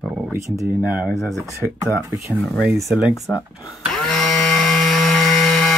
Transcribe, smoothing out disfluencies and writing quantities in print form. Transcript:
But what we can do now is, as it's hooked up, we can raise the legs up.